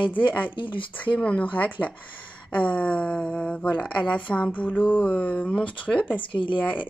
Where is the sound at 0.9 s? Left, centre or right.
Left.